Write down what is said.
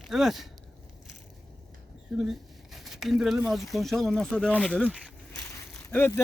Evet. Şunu bir indirelim, azıcık konuşalım, ondan sonra devam edelim. Evet.